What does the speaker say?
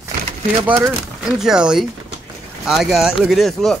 Peanut butter and jelly. I got, look at this, look.